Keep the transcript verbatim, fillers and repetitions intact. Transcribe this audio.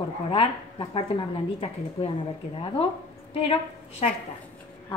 Incorporar las partes más blanditas que le puedan haber quedado, pero ya está.